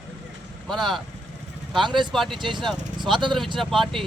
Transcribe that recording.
మన కాంగ్రెస్ పార్టీ చేసిన స్వాతంత్రం ఇచ్చిన పార్టీ.